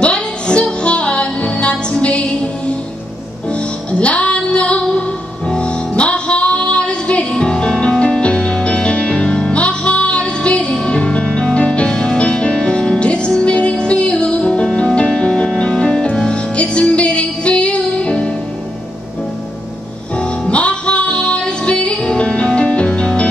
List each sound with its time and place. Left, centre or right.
0.0 s music: left
4.0 s music: left
20.2 s music: left